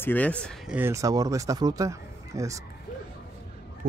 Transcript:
Acidez, el sabor de esta fruta es.